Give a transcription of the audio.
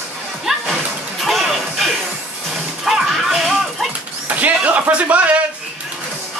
I can't. I'm pressing buttons.